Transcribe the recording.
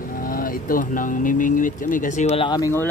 Ito, nang mimingwit kami kasi wala kaming ulam.